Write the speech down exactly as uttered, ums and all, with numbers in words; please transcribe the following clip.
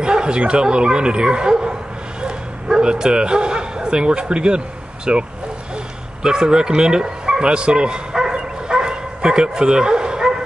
As you can tell, I'm a little winded here, but uh, thing works pretty good. So definitely recommend it. Nice little pickup for the